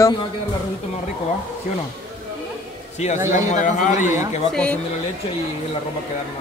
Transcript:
Va a quedar el arrocito más rico, ¿va? ¿Sí o no? Sí, así lo vamos a dejar y que va a consumir la leche y el arroz va a quedar más.